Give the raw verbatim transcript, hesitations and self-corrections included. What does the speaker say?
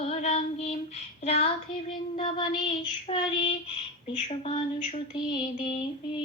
গৌরাঙ্গীं Radhe বৃন্দাবনেশ্বরী বৃষভানুসুতে Devi.